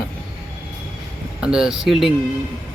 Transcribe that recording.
அந்த சீல்டிங்.